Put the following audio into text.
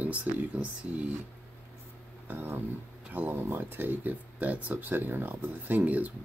So that you can see how long it might take, if that's upsetting or not. But the thing is,